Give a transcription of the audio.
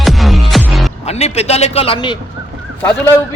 అన్ని పెద్ద లెక్కలు, అన్ని చదువులో.